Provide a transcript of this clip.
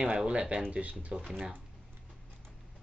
Anyway, we'll let Ben do some talking now.